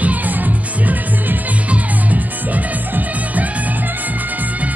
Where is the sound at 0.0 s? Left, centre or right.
Right.